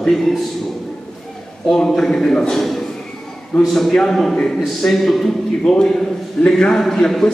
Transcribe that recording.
Devozione, oltre che della fede. Noi sappiamo che, essendo tutti voi legati a